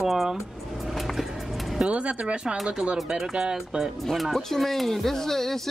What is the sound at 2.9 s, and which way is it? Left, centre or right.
Speech, centre.